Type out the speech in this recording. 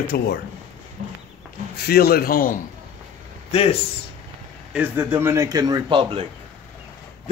Tour. Feel at home. This is the Dominican Republic.